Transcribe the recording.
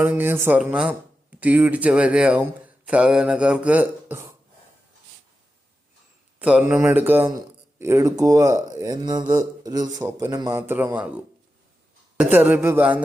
സ്വർണം തീ പിടിച്ച വിലയാവും. സാധാരണക്കാർക്ക് സ്വർണം എടുക്കുക എന്നത് ഒരു സ്വപ്നം മാത്രമാകും. അടുത്ത അറിയിപ്പ് ബാങ്ക്.